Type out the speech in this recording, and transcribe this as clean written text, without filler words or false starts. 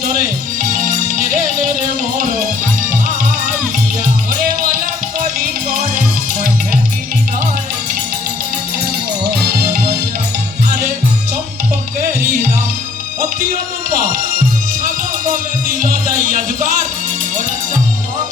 ধরে নেরে নেরে মোর ভাইয়া। ওরে ওলা করি করে গিরি ধরে। আরে চম্পকেরি দাম অতি অনুপম সাবলে দিল যাইয়া জুকার। ওরে।